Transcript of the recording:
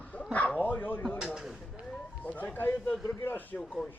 Oj, oj, oj, oj. Poczekaj, to drugi raz się ukąsi.